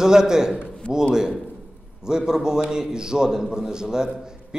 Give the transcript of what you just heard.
Бронежилети були випробувані, і жоден бронежилет.